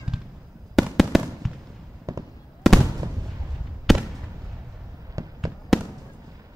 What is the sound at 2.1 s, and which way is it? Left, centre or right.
Fireworks, right.